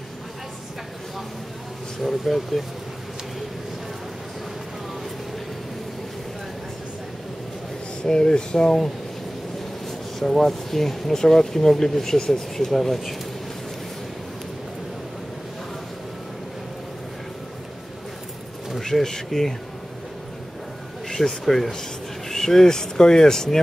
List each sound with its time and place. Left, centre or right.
2.0 s speech: centre
8.0 s speech: centre
9.8 s speech: centre
18.9 s speech: centre
21.1 s speech: centre